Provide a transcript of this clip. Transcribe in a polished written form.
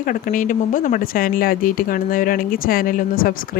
കടക്കണതിന് മുമ്പ് നമ്മുടെ ചാനൽ ആദ്യമായിട്ട് കാണുന്നവരാണെങ്കിൽ ചാനലൊന്ന് സബ്സ്ക്രൈബ്.